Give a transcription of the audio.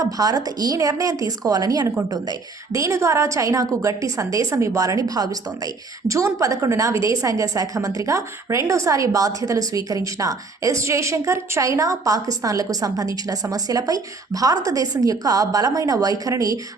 భారత్ ఈ నిర్ణయం తీసుకోవాలని అనుకుంటుంది. దీని ద్వారా చైనాకు గట్టి సందేశం ఇవ్వాలని భావిస్తోంది. జూన్ 11న విదేశాంగ శాఖ మంత్రిగా రెండోసారి బాధ్యతలు స్వీకరించిన ఎస్ జైశంకర్ చైనా, పాకిస్తాన్లకు సంబంధించిన సమస్యలపై భారతదేశం యొక్క బలమైన వైఖరిని